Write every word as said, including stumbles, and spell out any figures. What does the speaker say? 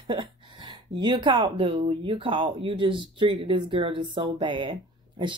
You caught, dude. You caught. You just treated this girl just so bad. And she